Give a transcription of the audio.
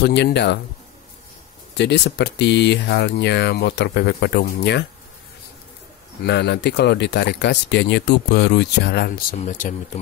Nyendal. Jadi seperti halnya motor bebek pada umumnya. Nah, nanti kalau ditarik gas, dianya itu baru jalan semacam itu.